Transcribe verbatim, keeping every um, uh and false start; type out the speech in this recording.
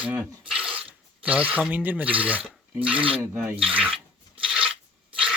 Evet. Daha tam indirmedi bile. İndirmedi daha iyice.